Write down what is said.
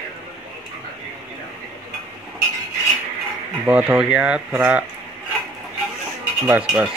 बहुत हो गया थोड़ा, बस बस।